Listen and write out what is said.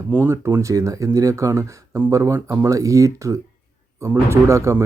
3 tune ചെയ്യുന്ന എന്തിനേക്കാണ്? Number 1 നമ്മളെ heater നമ്മൾ ചൂടാക്കാൻ.